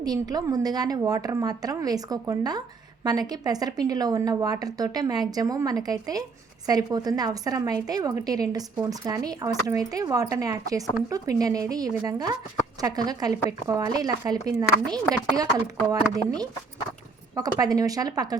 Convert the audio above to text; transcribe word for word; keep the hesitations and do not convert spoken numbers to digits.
దీంట్లో ముందుగానే వాటర్ మాత్రం వేసుకోకుండా మనకి పెసరపిండిలో ఉన్న వాటర్ తోటే మ్యాక్సిమం మనకైతే సరిపోతుంది. అవసరమైతే ఒకటి రెండు స్పూన్స్ కానీ అవసరమైతే వాటర్ని యాడ్ చేసుకుంటూ పిండి అనేది ఈ విధంగా చక్కగా కలిపెట్టుకోవాలి. ఇలా కలిపిన దాన్ని గట్టిగా కలుపుకోవాలి. దీన్ని ఒక పది నిమిషాలు పక్కకు.